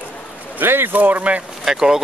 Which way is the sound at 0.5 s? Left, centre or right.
Right.